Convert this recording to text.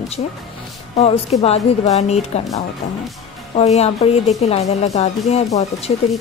नीचे, और उसके बाद भी दोबारा नीट करना होता है। और यहाँ पर ये देखिए लाइनर लगा दिया है बहुत अच्छे तरीके।